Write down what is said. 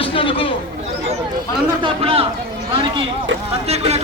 చేసినందుకు మనందరి తరపున వారికి ప్రత్యేకమైన.